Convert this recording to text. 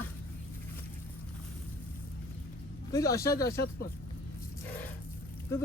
Kızı aşağı aşağı tutma. Kızım.